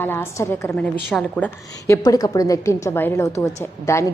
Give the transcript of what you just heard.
ఆశ్చర్యకరమైన విషయాలు కూడా ఎప్పటికప్పుడు నెట్టింట్లో వైరల్ అవుతూ వచ్చాయి. దాని